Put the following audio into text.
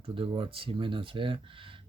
To the power C minus A.